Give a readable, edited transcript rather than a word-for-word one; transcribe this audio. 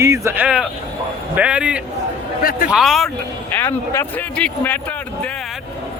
Is a very hard and pathetic matter that.